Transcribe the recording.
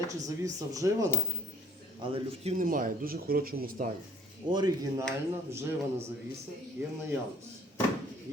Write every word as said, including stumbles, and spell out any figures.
Речі, завіса вживана, але люфтів немає, в дуже хорошому стані. Оригінальна вживана завіса є в наявності.